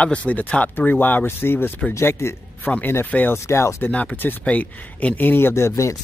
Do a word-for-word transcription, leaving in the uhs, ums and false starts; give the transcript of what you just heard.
Obviously, the top three wide receivers projected from N F L scouts did not participate in any of the events.